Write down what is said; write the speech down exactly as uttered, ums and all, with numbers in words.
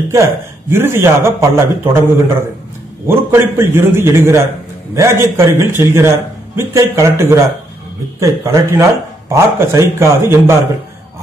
இறுதியாக பல்லவி தொடங்குகின்றது. ஒரு கழிப்பில் இருந்து எழுகிறார். மேஜைக்கருகில் செல்கிறார். விக்கை கலட்டுகிறார். விக்கை கலட்டினால் பார்க்க சகிக்காது என்பார்கள்.